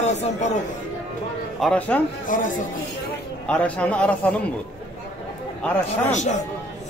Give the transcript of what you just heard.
Arasan parola. Arashan? Arasan. Arashanni arasani bu? Arashan. Arashan.